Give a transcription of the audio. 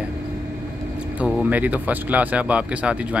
तो मेरी तो फ़र्स्ट क्लास है, अब आपके साथ ही ज्वाइन।